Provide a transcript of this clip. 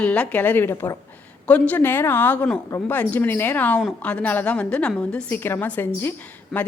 நல்லா கிளறி விட போகிறோம். கொஞ்சம் நேரம் ஆகணும், ரொம்ப 5 மணி நேரம் ஆகணும். அதனால தான் வந்து நம்ம வந்து சீக்கிரமாக செஞ்சு.